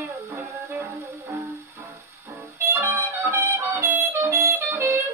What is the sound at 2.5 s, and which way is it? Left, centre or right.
Music, right.